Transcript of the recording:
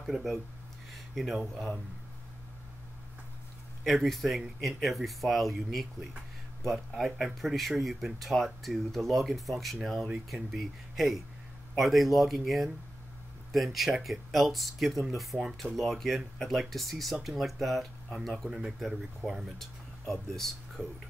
About, everything in every file uniquely, but I'm pretty sure you've been taught to the login functionality can be, hey, are they logging in? Then check it. Else, give them the form to log in. I'd like to see something like that. I'm not going to make that a requirement of this code.